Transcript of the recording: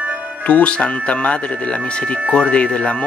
Tú, Santa Madre de la Misericordia y del Amor,